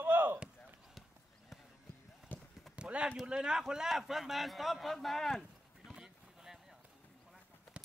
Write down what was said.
คนแรกหยุดเลยนะ คนแรก first man stop first man.